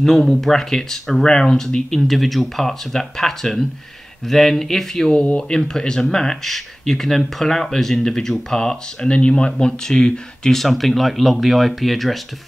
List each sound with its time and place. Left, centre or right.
0.0 s speech: centre
2.0 s speech: centre
5.1 s speech: left
5.5 s speech: centre
10.6 s speech: centre